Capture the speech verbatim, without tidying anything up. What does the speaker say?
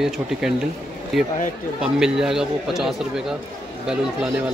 ये छोटी कैंडल, ये पंप मिल जाएगा वो पचास रुपये का, बैलून फुलाने वाला।